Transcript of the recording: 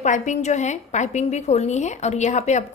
Piping जो है piping भी खोलनी है और यहाँ पे आपको।